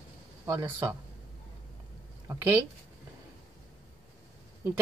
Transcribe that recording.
Olha só, ok? Então,